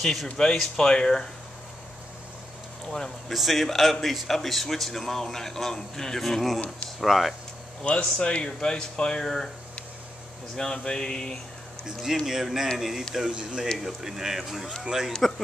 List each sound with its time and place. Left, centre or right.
0.0 s speech: centre
0.6 s speech: centre
2.9 s speech: centre
3.3 s speech: centre
7.8 s speech: left
10.5 s speech: centre
12.3 s speech: centre
15.1 s speech: centre